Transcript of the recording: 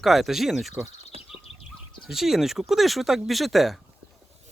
Каєте, жіночко? Жіночко, куди ж ви так біжите?